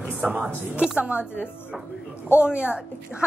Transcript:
喫茶マーチ。喫茶マーチです。大宮。